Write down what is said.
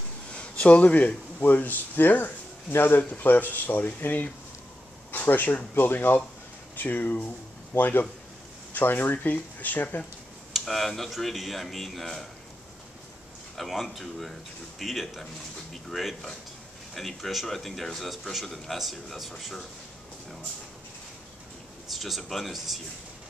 So, Olivier, was there, now that the playoffs are starting, any pressure building up to wind up trying to repeat as champion? Not really. I mean, I want to repeat it. I mean, it would be great, but any pressure? I think there's less pressure than last year, that's for sure. You know, it's just a bonus this year.